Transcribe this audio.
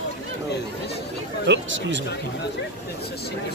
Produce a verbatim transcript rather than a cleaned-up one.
Oh, excuse me.